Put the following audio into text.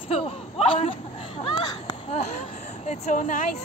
2, 1. It's so nice.